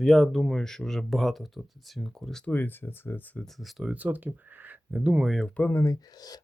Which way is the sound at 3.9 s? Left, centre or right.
Right.